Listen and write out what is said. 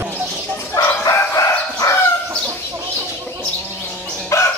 (no speech)